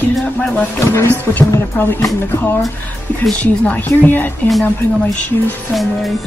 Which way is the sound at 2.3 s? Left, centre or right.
Left.